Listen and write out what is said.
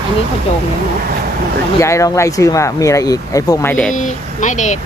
อันนี้เขาโจงแล้วเนาะ ยายลองไล่ชื่อมา มีอะไรอีก ไอ้พวกไม้เด็ด มีไม้เด็ด